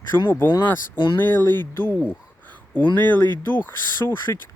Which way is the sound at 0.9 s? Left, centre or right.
Left.